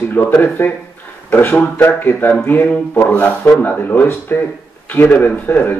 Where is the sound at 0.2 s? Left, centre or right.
Left.